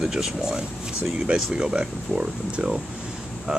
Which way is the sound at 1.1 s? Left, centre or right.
Centre.